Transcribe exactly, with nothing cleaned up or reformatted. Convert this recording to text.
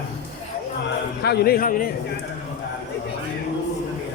ข้าวอยู่นี่ข้าวอยู่นี่